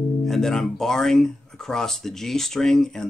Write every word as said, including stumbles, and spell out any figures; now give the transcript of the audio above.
And then I'm barring across the G string and